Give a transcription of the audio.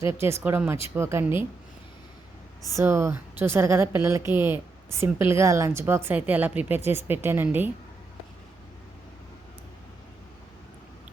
చేసుకోవడం మర్చిపోకండి. సో చూసారు కదా, పిల్లలకి సింపుల్గా లంచ్ బాక్స్ అయితే ఎలా ప్రిపేర్ చేసి పెట్టానండి.